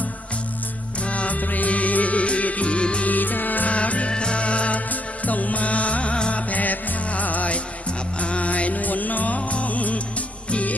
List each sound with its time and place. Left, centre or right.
1.0 s music: left
3.1 s music: left
3.7 s music: left
6.5 s music: left